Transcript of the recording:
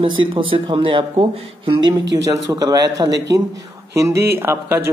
में सिर्फ और सिर्फ हमने आपको हिंदी में क्वेश्चंस को करवाया था, लेकिन हिंदी आपका जो।